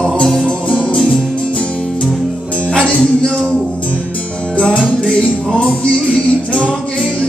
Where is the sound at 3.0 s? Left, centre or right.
Centre.